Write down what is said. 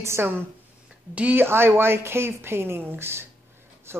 Some DIY cave paintings. So.